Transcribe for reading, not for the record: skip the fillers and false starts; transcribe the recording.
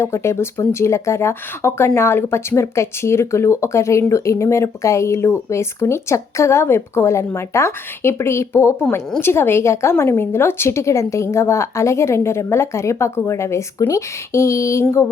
1 table spoon జీలకర్ర, ఒక 4 పచ్చిమిరపకాయ చీరికలు, ఒక 2 ఎండుమిరపకాయలు వేసుకుని చక్కగా వేపుకోవాలన్నమాట. ఇప్పుడు ఈ పోపు మంచిగా వేగాక మనం ఇందులో చిటికెడంత ఇంగవ, అలాగే 2 రెమ్మల కరివేపాకు కూడా వేసుకుని ఈ ఇంగువ.